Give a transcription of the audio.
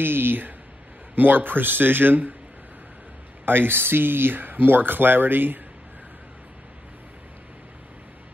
More precision. I see more clarity.